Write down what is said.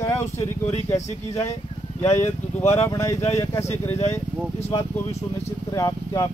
है उससे रिकवरी कैसे की जाए या ये दोबारा बनाई जाए या कैसे करी जाए, इस बात को भी सुनिश्चित करें। आप क्या?